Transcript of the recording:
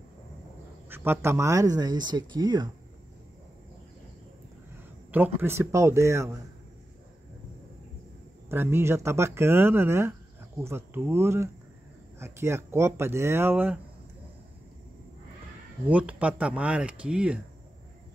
Os patamares, né? Esse aqui, ó. O tronco principal dela, pra mim já tá bacana, né? A curvatura. Aqui é a copa dela. Um outro patamar aqui.